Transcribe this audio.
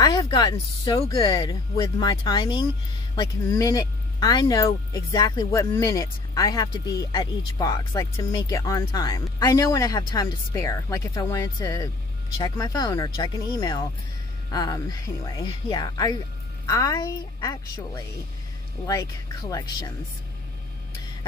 I have gotten so good with my timing, like minute, I know exactly what minute I have to be at each box, like to make it on time. I know when I have time to spare, like if I wanted to check my phone or check an email. Anyway, yeah, I actually like collections.